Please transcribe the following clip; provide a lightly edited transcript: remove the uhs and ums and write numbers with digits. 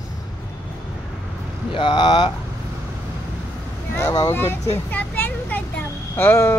ইয়া বাবা করছে। ও।